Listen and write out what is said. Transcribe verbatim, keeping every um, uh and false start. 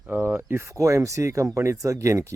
IFFCO M C कंपनीचं गेनकी.